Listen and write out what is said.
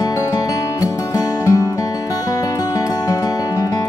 (no speech)